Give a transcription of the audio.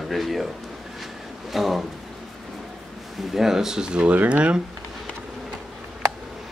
Video. Yeah, this is the living room.